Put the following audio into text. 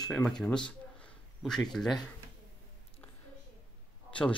Ve makinemiz bu şekilde çalışıyor.